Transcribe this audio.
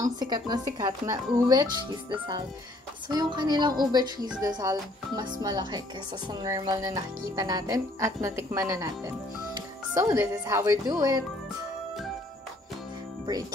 Ang sikat na sikat na ube cheese dasal. So, yung kanilang ube cheese dasal, mas malaki kaysa sa normal na nakikita natin at natikman na natin. So, this is how we do it. Break.